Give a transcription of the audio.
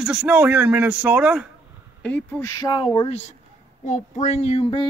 The snow here in Minnesota. April showers will bring you May.